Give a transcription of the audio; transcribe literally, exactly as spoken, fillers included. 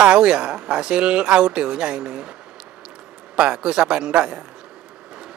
Tahu ya hasil audionya ini bagus apa enggak ya.